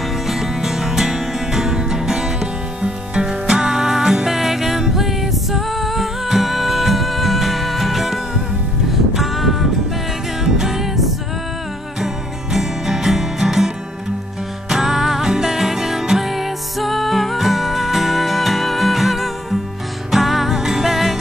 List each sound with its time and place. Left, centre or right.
0.3 s music: centre
12.5 s music: centre
14.7 s music: centre